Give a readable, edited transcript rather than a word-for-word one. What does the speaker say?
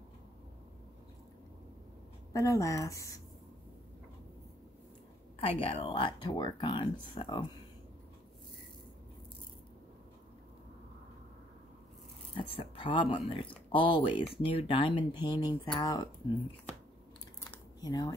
But alas, I got a lot to work on, so that's the problem. There's always new diamond paintings out, and you know,